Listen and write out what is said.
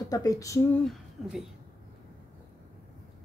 O tapetinho, vamos ver.